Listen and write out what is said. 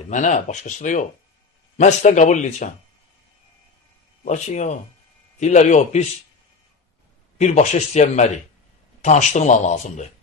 Mənə, başqasına yox. Mən sizdən qəbul edəcəm. Lakin yox. Deyirlər, yox, biz birbaşa istəyə bilmərik. Tanışlıqla lazımdır.